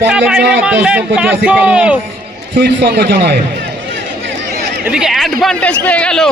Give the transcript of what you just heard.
পারলেন না 10 নম্বর জার্সি খেলোয়াড় সুইচ সঙ্গ জানায়। এদিকে অ্যাডভান্টেজ পেয়ে গেল।